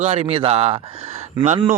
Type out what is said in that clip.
గారి మీద నన్ను.